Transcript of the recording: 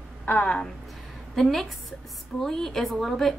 The NYX spoolie is a little bit